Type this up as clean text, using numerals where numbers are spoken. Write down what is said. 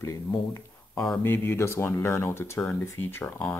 Mode, or maybe you just want to learn how to turn the feature on.